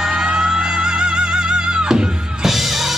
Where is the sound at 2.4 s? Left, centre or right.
Centre.